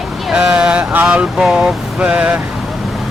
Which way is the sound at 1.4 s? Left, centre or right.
Centre.